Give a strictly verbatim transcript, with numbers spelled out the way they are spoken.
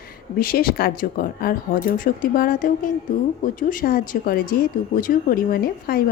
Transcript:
বিশেষ কার্যকর। আর হজম শক্তি বাড়াতেও কিন্তু প্রচুর সাহায্য করে, যেহেতু প্রচুর পরিমাণে ফাইবার।